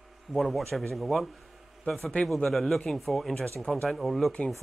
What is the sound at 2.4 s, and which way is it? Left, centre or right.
A man's voice, centre.